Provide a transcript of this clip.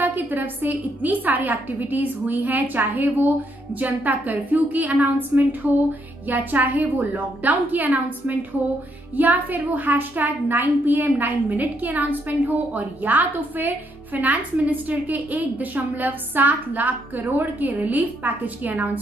की तरफ से इतनी सारी एक्टिविटीज हुई हैं, चाहे वो जनता कर्फ्यू की अनाउंसमेंट हो या चाहे वो लॉकडाउन की अनाउंसमेंट हो या फिर वो #9PM 9 minute की अनाउंसमेंट हो और या तो फिर फाइनेंस मिनिस्टर के 1.7 लाख करोड़ के रिलीफ पैकेज की अनाउंसमेंट।